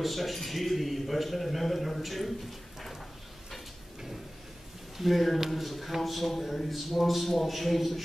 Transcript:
Section G, the budget amendment number 2. Mayor, members of council, there is one small change that